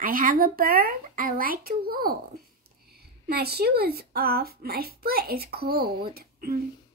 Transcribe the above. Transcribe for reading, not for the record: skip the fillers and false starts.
I have a bird I like to hold. My shoe is off, my foot is cold.